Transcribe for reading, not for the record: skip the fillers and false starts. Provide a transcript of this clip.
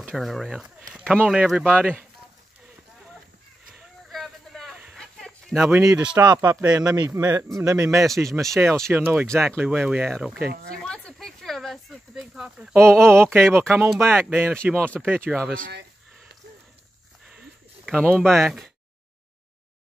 Turn around. Come on, everybody. We were grabbing the map. Now we need to stop up there and let me message Michelle. She'll know exactly where we at, okay? She wants a picture of us with the big papa. Oh, okay. Well, come on back then if she wants a picture of us. Come on back.